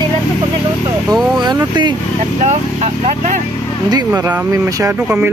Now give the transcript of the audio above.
Ilan to pag niluto? Oo, ano te? Tatlo? Ah, lahat na. Hindi, marami masyado kami.